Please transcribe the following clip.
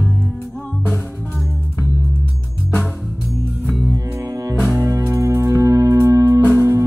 Mile on mile.